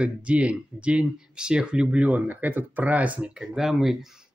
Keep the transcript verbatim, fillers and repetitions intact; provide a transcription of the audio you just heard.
День, день всех влюбленных, этот праздник, когда мы